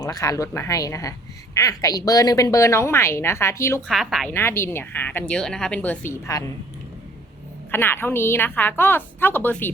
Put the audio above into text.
ราคาลดมาให้นะคะอ่ะกับอีกเบอร์หนึ่งเป็นเบอร์น้องใหม่นะคะ ที่ลูกค้าสายหน้าดินเนี่ยหากันเยอะนะคะ เป็นเบอร์4,000ขนาดเท่านี้นะคะ ก็เท่ากับเบอร์